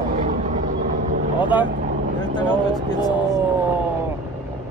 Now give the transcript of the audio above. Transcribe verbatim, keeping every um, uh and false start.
Адам Вертолет өтүп кетсе.